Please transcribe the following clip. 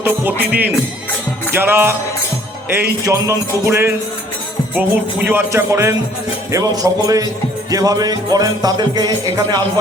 প্রতিদিন যারা এই চন্দন পুকুরে প্রভুর পুজো আর্চা করেন এবং সকলে যেভাবে করেন তাদেরকে এখানে আসবার।